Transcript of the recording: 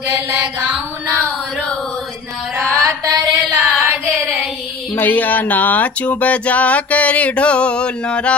लगाऊं नौ रोज नवरात्र लाग रही। मैया नाचू बजा कर ढोल।